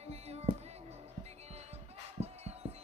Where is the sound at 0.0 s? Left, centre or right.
Right.